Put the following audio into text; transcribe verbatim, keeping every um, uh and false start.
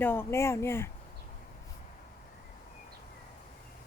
ดอกแล้วเนี่ย